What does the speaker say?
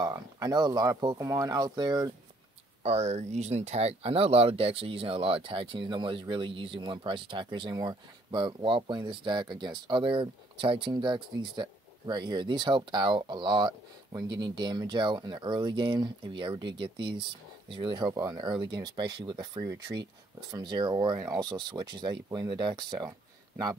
I know a lot of Pokemon out there are using tag. I know a lot of decks are using a lot of tag teams. No one's really using one price attackers anymore. But while playing this deck against other tag team decks, these right here, these helped out a lot when getting damage out in the early game. If you ever do get these, these really help out in the early game, especially with the free retreat from Zeraora and also switches that you play in the deck. So not.